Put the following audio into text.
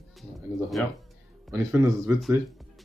Eine Sache noch. Und ich finde, es ist witzig.